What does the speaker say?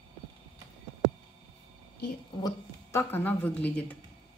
И вот так она выглядит.